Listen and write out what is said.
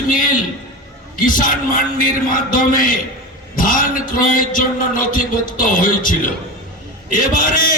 মিল কিষাণ মান্ডির মাধ্যমে ধান ক্রয়ের জন্য নথিভুক্ত হয়েছিল। এবারে।